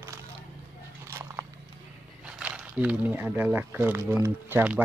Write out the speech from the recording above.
Ini adalah kebun cabai.